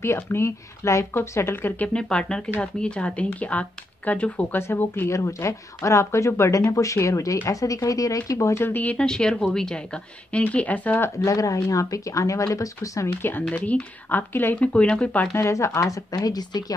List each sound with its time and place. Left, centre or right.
0.0 s speech: left
2.0 s a woman's voice: centre; by 5.1 s left
5.1 s speech: left
8.6 s speech: left
9.0 s a woman's voice: centre
11.2 s speech: left
13.2 s speech: left
15.3 s speech: left